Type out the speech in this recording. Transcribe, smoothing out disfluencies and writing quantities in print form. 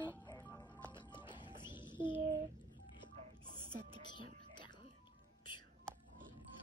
Here, set the camera down.